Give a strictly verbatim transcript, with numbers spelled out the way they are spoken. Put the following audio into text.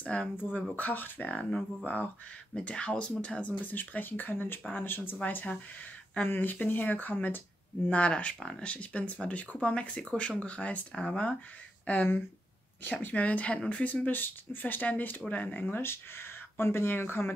Ähm, wo wir bekocht werden und wo wir auch mit der Hausmutter so ein bisschen sprechen können in Spanisch und so weiter. Ähm, ich bin hier hingekommen mit nada Spanisch. Ich bin zwar durch Kuba und Mexiko schon gereist, aber ähm, ich habe mich mehr mit Händen und Füßen verständigt oder in Englisch und bin hier hingekommen mit